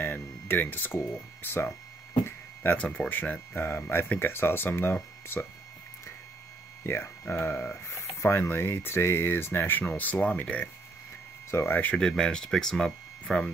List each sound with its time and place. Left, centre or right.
0.0 s speech: left
2.2 s a sound: left
2.8 s speech: centre
3.1 s speech: left
6.8 s speech: left
11.5 s speech: left
11.8 s speech: centre